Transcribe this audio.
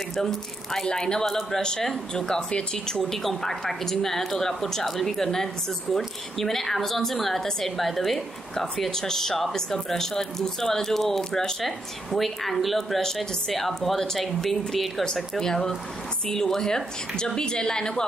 एकदम आईलाइनर वाला ब्रश है जो काफ़ी अच्छी छोटी कॉम्पैक्ट पैकेजिंग में आया, तो अगर आपको ट्रैवल भी करना है this is good. ये मैंने अमेजोन से मंगाया था set by the way. काफ़ी अच्छा शार्प इसका ब्रश है और दूसरा वाला जो ब्रश है वो एक एंगुलर ब्रश है जिससे आप बहुत अच्छा एक विंग क्रिएट कर सकते हो। You have a seal over here. जब भी जेल लाइनर को